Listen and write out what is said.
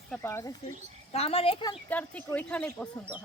পাওয়া গেছে। তা আমার এখানকার থেকে ওইখানে পছন্দ হয়।